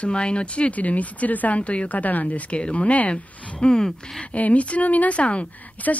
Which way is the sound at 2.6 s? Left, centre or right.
Left.